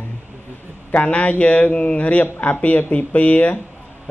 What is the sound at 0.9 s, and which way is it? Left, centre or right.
A man's voice, left.